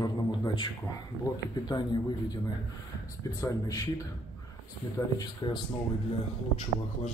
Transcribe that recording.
Датчику. Блоки питания выведены в специальный щит с металлической основой для лучшего охлаждения.